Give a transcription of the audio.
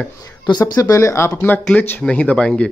तो सबसे पहले आप अपना क्लच नहीं दबाएंगे।